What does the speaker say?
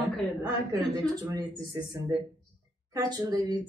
Ankara'da. Ankara'daki Cumhuriyet Lisesi'nde. Kaç yılında?